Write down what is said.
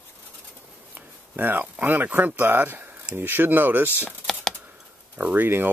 Now, I'm going to crimp that, and you should notice a reading.